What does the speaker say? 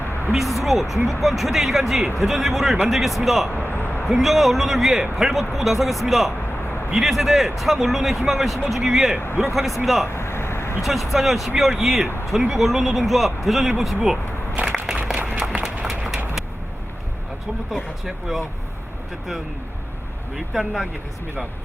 우리 스스로 중부권 최대 일간지 대전일보를 만들겠습니다. 공정한 언론을 위해 발벗고 나서겠습니다. 미래세대에 참 언론의 희망을 심어주기 위해 노력하겠습니다. 2014년 12월 2일 전국 언론노동조합 대전일보 지부. 처음부터 같이 했고요. 어쨌든 일단락이 됐습니다.